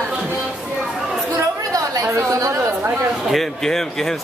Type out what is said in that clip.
Scoot over though, like so none of us. Get him, get him, get him.